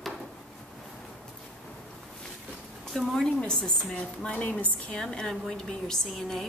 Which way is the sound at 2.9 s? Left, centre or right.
Centre.